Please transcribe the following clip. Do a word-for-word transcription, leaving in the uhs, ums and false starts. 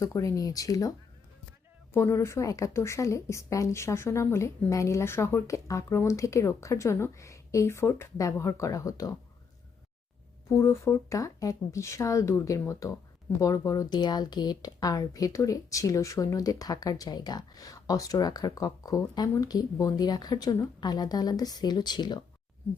করে নিয়েছিল। পনেরোশো একাত্তর সালে স্প্যানিশ শাসন আমলে ম্যানিলা শহরকে আক্রমণ থেকে রক্ষার জন্য এই ফোর্ট ব্যবহার করা হতো। পুরো ফোর্টটা এক বিশাল দুর্গের মতো, বড় বড় দেয়াল, গেট, আর ভেতরে ছিল সৈন্যদের থাকার জায়গা, অস্ত্র রাখার কক্ষ, এমনকি বন্দি রাখার জন্য আলাদা আলাদা সেলও ছিল।